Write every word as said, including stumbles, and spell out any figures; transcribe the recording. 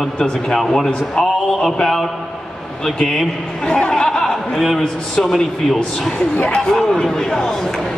One doesn't count. One is all about the game, and the other is so many feels. Ooh, there we go.